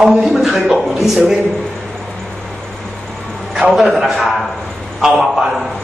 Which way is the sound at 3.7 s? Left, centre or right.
Centre.